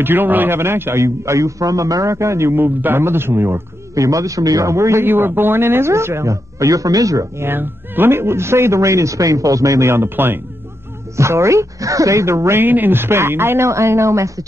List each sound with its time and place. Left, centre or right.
0.0 s speech: right
2.5 s speech: right
3.9 s speech: right
5.0 s speech: right
6.3 s speech: right
7.3 s speech: right
9.8 s speech: right
11.1 s speech: right
12.6 s speech: right
13.7 s speech: right